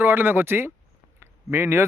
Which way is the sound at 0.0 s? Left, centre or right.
Right.